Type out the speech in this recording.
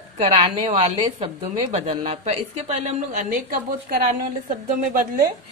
कराने वाले शब्दों में बदलना। पर इसके पहले हम लोग अनेक का बोध कराने वाले शब्दों में बदले।